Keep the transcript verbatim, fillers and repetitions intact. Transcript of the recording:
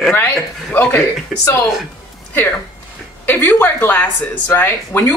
Right? Okay, so here. If you wear glasses, right? When you